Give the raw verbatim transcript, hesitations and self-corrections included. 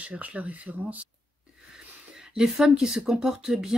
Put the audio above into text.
Je cherche la référence. Les femmes qui se comportent bien.